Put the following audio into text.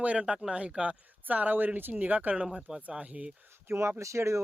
वैरण टाकणं आहे का, चारा वैरणीची निगा करणं महत्त्वाचं आहे, किंवा आपलं शेड.